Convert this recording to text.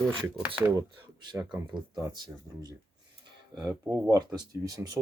Оце от вся комплектація, друзі. По вартості 800.